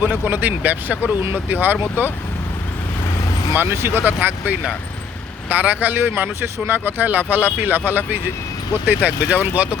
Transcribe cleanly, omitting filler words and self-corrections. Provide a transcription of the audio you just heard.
জীবনে কোনোদিন ব্যবসা করে উন্নতি হওয়ার মতো মানসিকতা থাকবেই না। তারা খালি ওই মানুষের শোনা কথায় লাফালাফি লাফালাফি করতেই থাকবে। যেমন গতকাল।